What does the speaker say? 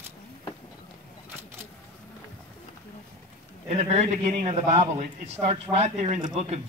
In the very beginning of the Bible, it starts right there in the book of